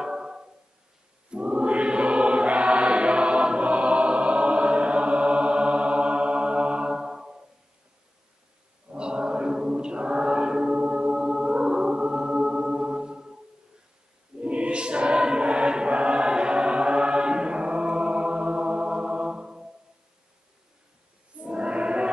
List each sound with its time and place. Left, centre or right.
0.0 s music: centre
1.3 s choir: right
8.8 s chant: right
14.4 s choir: right
21.4 s music: right